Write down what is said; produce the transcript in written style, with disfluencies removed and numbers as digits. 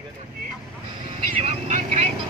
Cái gì mà bán cái.